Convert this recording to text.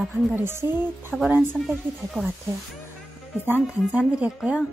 밥 한 그릇이 탁월한 선택이 될 것 같아요. 이상 강산들이었고요.